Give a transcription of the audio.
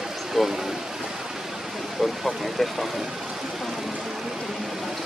កូនខុសហ្នឹងចេះខុសហ្នឹង។